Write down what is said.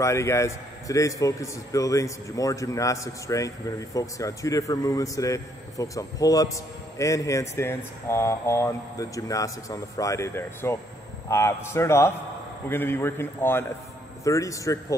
Friday, guys. Today's focus is building some more gymnastic strength. We're going to be focusing on two different movements today. We'll focus on pull-ups and handstands on the gymnastics on the Friday there. So to start off, we're going to be working on 30 strict pull.